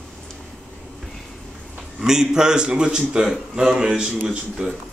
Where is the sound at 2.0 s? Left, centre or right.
Centre.